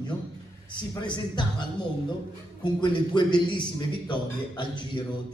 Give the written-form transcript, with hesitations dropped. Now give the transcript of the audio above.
Si presentava al mondo con quelle due bellissime vittorie al Giro.